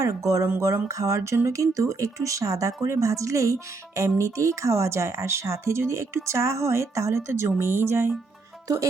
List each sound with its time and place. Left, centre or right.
0.0 s speech: right
8.6 s speech: right